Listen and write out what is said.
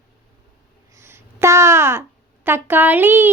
தா தக்காளி.